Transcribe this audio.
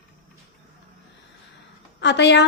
आता या.